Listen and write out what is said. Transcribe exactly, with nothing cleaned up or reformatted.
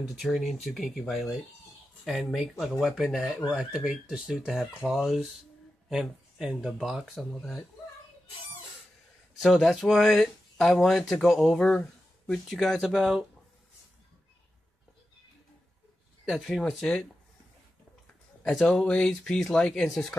To turn into Genki Violet and make like a weapon that will activate the suit to have claws and and the box and all that. So that's what I wanted to go over with you guys about. That's pretty much it. As always, please like and subscribe.